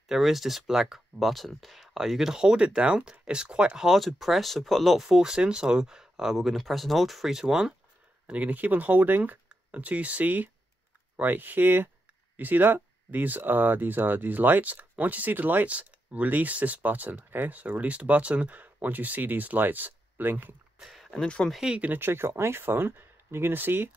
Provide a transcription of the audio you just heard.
There is this black button. You're going to hold it down. It's quite hard to press, so put a lot of force in. So we're going to press and hold 3, 2, 1. And you're going to keep on holding until you see right here. You see that? These lights. Once you see the lights, release this button. Okay, so release the button once you see these lights blinking. And then from here, you're going to check your iPhone, and you're going to see